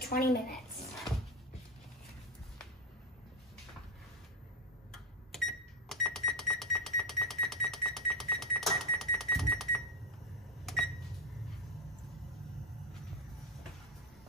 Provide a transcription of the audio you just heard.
20 minutes.